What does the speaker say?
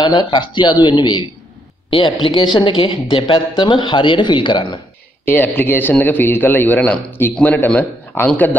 ගාණක් රස්තියාදු වෙන්න වේවි. ඒ ඇප්ලිකේෂන් එකේ දෙපැත්තම හරියට ෆිල් කරන්න. ඒ ඇප්ලිකේෂන් එක ෆිල් කරලා ඉවර නම් ඉක්මනටම අංක